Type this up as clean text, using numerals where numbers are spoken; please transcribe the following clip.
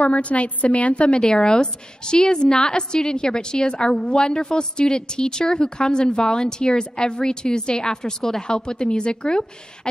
Performer tonight, Samantha Medeiros. She is not a student here, but she is our wonderful student teacher who comes and volunteers every Tuesday after school to help with the music group.